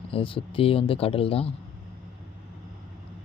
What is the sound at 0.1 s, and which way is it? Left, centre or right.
Speech, centre.